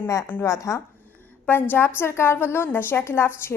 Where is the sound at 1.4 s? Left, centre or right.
Left.